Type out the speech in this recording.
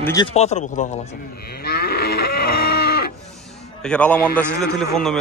Endi ketib qotir bu, xudo xohlasa. Agar olaman desangizlar, telefon.